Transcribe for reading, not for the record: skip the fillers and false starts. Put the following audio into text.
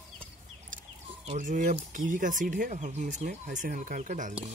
और जो ये अब कीवी का सीड है, अब हम इसमें ऐसे हल्का हल्का डाल देंगे।